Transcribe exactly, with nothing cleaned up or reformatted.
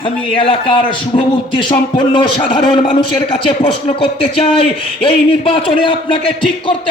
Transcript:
আমি এলাকার শুভবুদ্ধি সম্পন্ন সাধারণ মানুষের কাছে প্রশ্ন করতে চাই, এই নির্বাচনে আপনাকে ঠিক করতে।